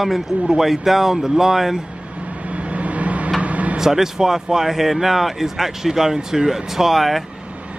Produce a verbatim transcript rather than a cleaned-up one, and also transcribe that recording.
Coming all the way down the line. So this firefighter here now is actually going to tie.